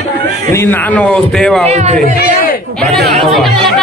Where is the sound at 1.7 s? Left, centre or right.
Right.